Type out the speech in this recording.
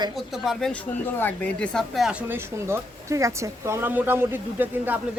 করতে পারবেন, সুন্দর লাগবে। এই ড্রেসআপটা আসলেই সুন্দর। ঠিক আছে। তো আমরা মোটামুটি দুটো তিনটা আপনি।